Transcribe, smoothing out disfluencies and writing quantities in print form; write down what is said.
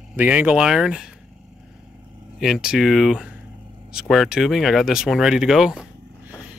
The angle iron into square tubing. I got this one ready to go.